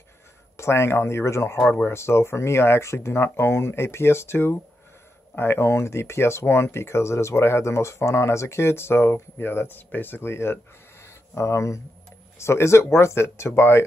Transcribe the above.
playing on the original hardware. So for me, I actually do not own a PS2. I own the PS1 because it is what I had the most fun on as a kid. So yeah, that's basically it. So is it worth it to buy